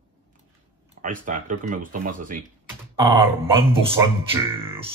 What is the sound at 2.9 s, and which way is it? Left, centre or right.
Speech, centre.